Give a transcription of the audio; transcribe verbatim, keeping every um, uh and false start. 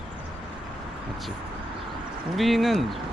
맞지? 우리는.